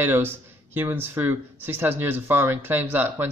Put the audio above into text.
Tomatoes, Humans Through 6,000 Years of Farming, claims that when